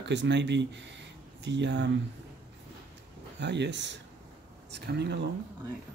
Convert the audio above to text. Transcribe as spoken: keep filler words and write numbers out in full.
Because maybe the um, ah yes, it's coming along.